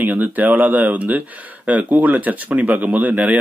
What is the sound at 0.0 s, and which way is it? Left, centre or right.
Speech, right.